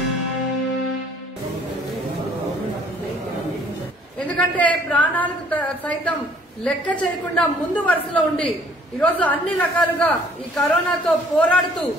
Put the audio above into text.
ఎందుకంటే ప్రాణాలకు సైతం లెక్క చేయకుండా ముందు వరుసలో ఉండి ఈరోజు అన్ని రకాలుగా ఈ కరోనాతో పోరాడుతూ.